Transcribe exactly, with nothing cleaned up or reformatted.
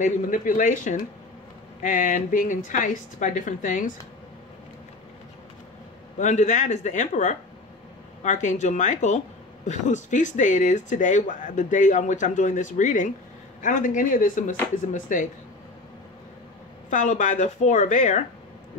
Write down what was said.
Maybe manipulation and being enticed by different things. But under that is the Emperor, Archangel Michael, whose feast day it is today, the day on which I'm doing this reading. I don't think any of this is a mistake. Followed by the Four of Air.